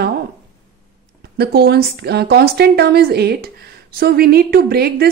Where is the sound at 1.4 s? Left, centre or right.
Right.